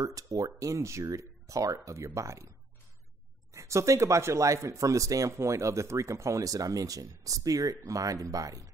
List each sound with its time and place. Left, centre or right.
0.0 s speech: right
3.5 s speech: right